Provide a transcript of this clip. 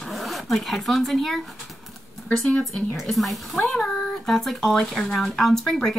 Like headphones in here. First thing that's in here is my planner. That's like all I carry around. On spring break,